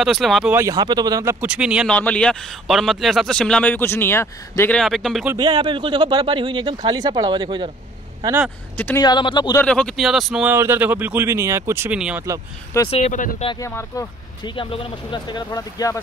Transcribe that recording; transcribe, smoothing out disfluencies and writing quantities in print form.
तो इसलिए वहाँ पे हुआ। यहाँ पे तो मतलब कुछ भी नहीं है, नॉर्मल ही है। और मतलब हिसाब से शिमला में भी कुछ नहीं है। देख रहे हैं यहाँ पे एकदम बिल्कुल भैया, यहाँ पे बिल्कुल देखो बर्फबारी हुई नहीं, एकदम खाली सा पड़ा हुआ है देखो इधर, है ना। जितनी ज़्यादा मतलब उधर देखो कितनी ज़्यादा स्नो है और इधर देखो बिल्कुल भी नहीं है, कुछ भी नहीं है मतलब। तो इससे ये पता चलता है कि हमारे को ठीक है, हम लोगों ने मशहूर रास्ते का थोड़ा दिख गया बस।